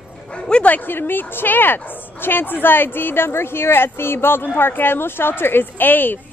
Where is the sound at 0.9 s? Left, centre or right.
Left.